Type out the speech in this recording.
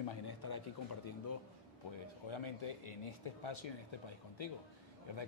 Imaginé estar aquí compartiendo, pues obviamente en este espacio, en este país contigo. ¿Verdad?